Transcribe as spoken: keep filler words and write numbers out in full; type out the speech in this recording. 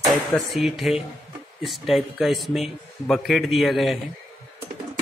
Type का seat है, इस टाइप का इसमें बकेट दिया गया है।